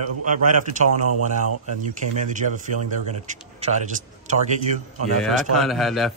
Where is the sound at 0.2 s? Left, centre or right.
Right.